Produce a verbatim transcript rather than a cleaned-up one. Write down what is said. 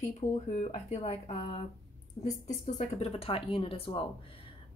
People who I feel like are, this, this feels like a bit of a tight unit as well.